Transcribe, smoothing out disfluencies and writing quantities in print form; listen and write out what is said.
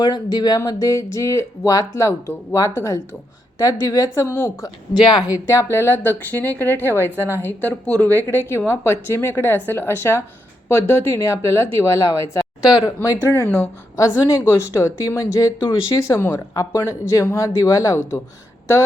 पण दिव्यामध्ये जी वात लावतो, वात घालतो, त्या दिव्याचं मुख जे आहे ते आपल्याला दक्षिणेकडे ठेवायचं नाही, तर पूर्वेकडे किंवा पश्चिमेकडे असेल अशा पद्धतीने आपल्याला दिवा लावायचा. तर मैत्रिणींनो, अजून एक गोष्ट, ती म्हणजे तुळशीसमोर आपण जेव्हा दिवा लावतो तर.